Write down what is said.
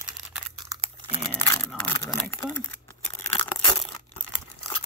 And on to the next one.